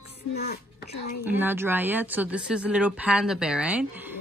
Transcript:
It's not dry yet. Not dry yet. So this is a little panda bear, right?